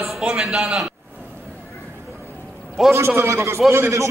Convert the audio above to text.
Spomendana. Poštovani gospodine.